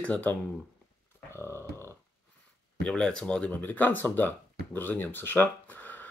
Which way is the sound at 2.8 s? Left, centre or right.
Centre.